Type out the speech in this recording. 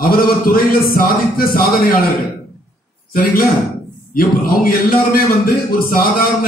அவரவர் துறையில சாதித்த சாதனையாளர்கள். சரிங்களா? அவங்க எல்லாருமே வந்து ஒரு சாதாரண.